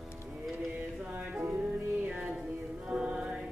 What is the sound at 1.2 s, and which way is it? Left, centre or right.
Music, centre.